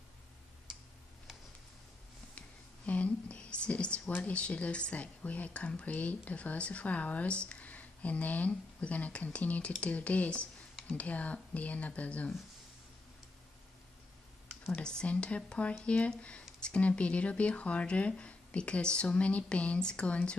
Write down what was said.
And this is what it should look like. We have completed the first flowers, and then we're going to continue to do this until the end of the loom. For the center part here, it's going to be a little bit harder because so many bands going through.